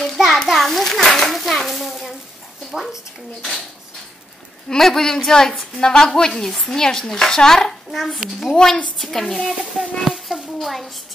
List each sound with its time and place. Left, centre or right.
0.0 s a sound: centre
0.5 s children playing: centre
1.7 s frying: centre
4.7 s a woman's voice: centre; by 8.8 s left
9.0 s a child's voice: centre